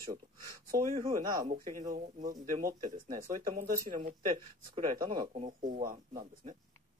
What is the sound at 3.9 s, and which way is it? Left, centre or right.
Speech, right.